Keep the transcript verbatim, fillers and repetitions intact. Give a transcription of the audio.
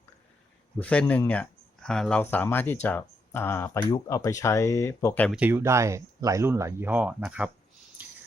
อยู่เส้นหนึ่งเนี่ยเราสามารถที่จะ ประยุกต์เอาไปใช้โปรแกรมวิทยุได้หลายรุ่นหลายยี่ห้อนะครับ